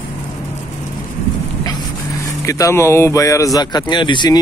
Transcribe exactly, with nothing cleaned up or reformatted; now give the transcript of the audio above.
Kita mau bayar zakatnya di sini.